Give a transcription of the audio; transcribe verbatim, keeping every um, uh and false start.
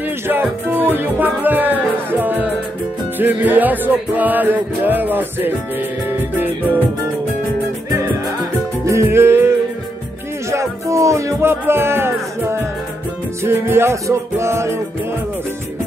Já fui uma brasa, se me assoprar eu quero acender de novo. E eu que já fui uma brasa, se me assoprar eu quero acender.